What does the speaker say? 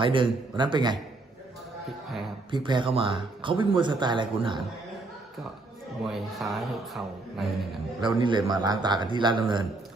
ฟต์หนึ่งวันนั้นเป็นไง พลิกแพ้ครับ พลิกแพ้เข้ามา เขาเป็นมวยสไตล์อะไรขุนหาญ ก็มวยซ้ายเข่าในเนี่ยครับ แล้วนี่เลยมาล้างตากันที่ราชดำเนิน